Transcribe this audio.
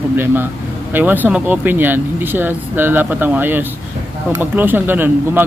Problema. Kaya once na mag-open yan, hindi siya lalapat ang maayos. Pag mag-close yan ganun,